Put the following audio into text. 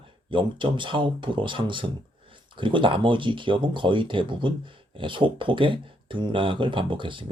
0.45% 상승, 그리고 나머지 기업은 거의 대부분 소폭의 등락을 반복했습니다.